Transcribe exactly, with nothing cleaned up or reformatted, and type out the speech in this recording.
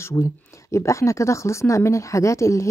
مشوي. يبقى إحنا كده خلصنا من الحاجات اللي هي.